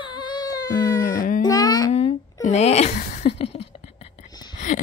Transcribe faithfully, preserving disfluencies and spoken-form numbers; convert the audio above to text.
Mm. Ne.